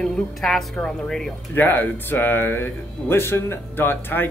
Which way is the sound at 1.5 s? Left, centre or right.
Left.